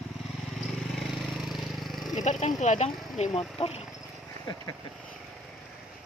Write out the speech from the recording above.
Hebat kan ke ladang naik motor.